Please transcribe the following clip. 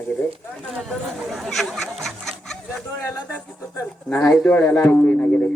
गेले. तुझ्या डोळ्याला दाखवतो तर. नाही, डोळ्याला ऐकू ना गेले.